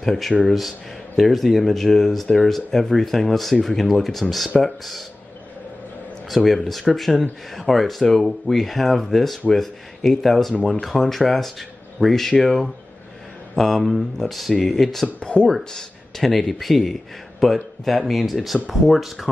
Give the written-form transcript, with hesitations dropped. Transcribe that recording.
Pictures. There's the images. There's everything. Let's see if we can look at some specs. So we have a description. All right, so we have this with 8001 contrast ratio. Let's see, it supports 1080p, but that means it supports